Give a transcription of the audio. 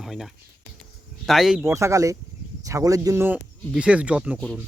হয় না। তাই এই বর্ষাকালে ছাগলের জন্য বিশেষ যত্ন করুন।